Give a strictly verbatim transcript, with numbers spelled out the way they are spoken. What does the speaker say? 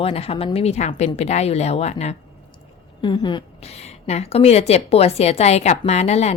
นะคะ มันไม่มีทางเป็นไปได้อยู่แล้วอะนะ อือฮึ นะก็มีแต่เจ็บปวดเสียใจกลับมานั่นแหละ